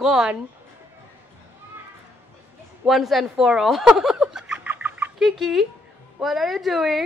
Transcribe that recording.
Gone. Once and for all. Kiki, what are you doing?